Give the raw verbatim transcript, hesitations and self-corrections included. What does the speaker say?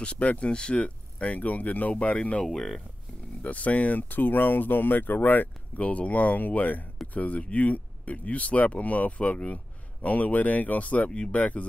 Disrespecting shit ain't gonna get nobody nowhere. The saying two wrongs don't make a right goes a long way. Because if you if you slap a motherfucker, the only way they ain't gonna slap you back is